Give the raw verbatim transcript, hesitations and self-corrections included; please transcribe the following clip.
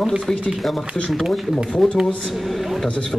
Besonders wichtig, er macht zwischendurch immer Fotos. Das ist für